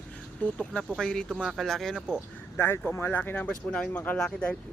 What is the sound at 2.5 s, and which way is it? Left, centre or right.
Speech, left.